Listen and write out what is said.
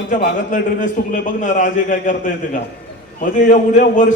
आमच्या भागातलं ड्रेनेज तुंबले, बघ ना राजे काय करता येते का? म्हणजे एवढ्या वर्ष.